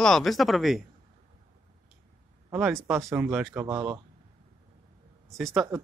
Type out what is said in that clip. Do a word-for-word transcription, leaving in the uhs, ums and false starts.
Olha lá, vê se dá pra ver. Olha lá eles passando lá de cavalo, ó. Você está... Eu